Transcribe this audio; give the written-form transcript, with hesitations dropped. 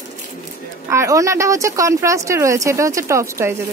আর ওড়নাটা হচ্ছে কন্ট্রাস্টে রয়েছে। এটা হচ্ছে টপসটা, এই যে।